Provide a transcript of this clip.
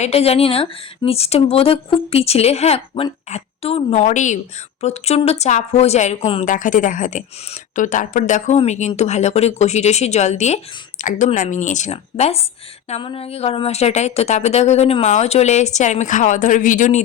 এটা জানি না, নিচটা বোধহয় খুব পিছলে, হ্যাঁ মানে এত নড়ে, প্রচণ্ড চাপ হয়ে যায় এরকম দেখাতে দেখাতে। তো তারপর দেখো আমি কিন্তু ভালো করে কষি টষি জল দিয়ে একদম নামিয়ে নিয়েছিলাম। ব্যাস, নামানোর আগে গরম মশলাটাই। তো তারপর দেখো এখানে মাও চলে এসেছে, আর আমি খাওয়া দাওয়ার ভিডিও।